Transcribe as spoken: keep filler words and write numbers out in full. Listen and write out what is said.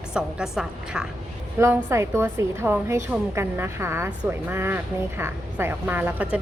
สอง กษัตริย์ค่ะ ลองใส่ตัวสีทองให้ชมกันนะคะ สวยมากนี่ค่ะ ใส่ออกมาแล้วก็จะ